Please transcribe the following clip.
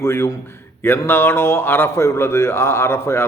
എന്നാണോ അറഫയുള്ളത് ആ അറഫ.